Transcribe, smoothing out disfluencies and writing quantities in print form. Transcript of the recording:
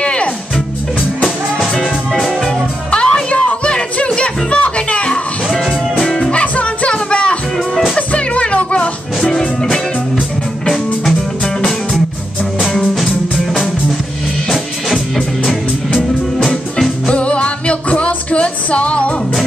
Yeah. Are y'all ready to get funky now? That's what I'm talking about. Let's take it away, little bro. Oh, I'm your crosscut saw.